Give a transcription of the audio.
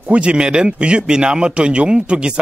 Kuuji meɗen yuɓɓinaama to Njum tuggi.